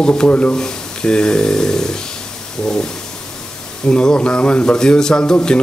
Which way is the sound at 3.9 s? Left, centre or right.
Centre.